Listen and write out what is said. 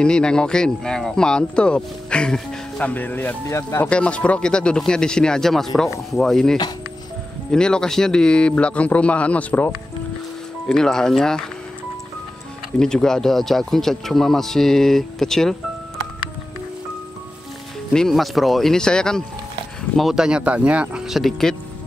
Ini nengokin. Nengok. Mantep. Sambil lihat-lihat. Oke Mas Bro, kita duduknya di sini aja Mas Bro. Wah, ini lokasinya di belakang perumahan Mas Bro. Ini lahannya. Ini juga ada jagung, cuma masih kecil. Ini Mas Bro, ini saya kan mau tanya-tanya sedikit.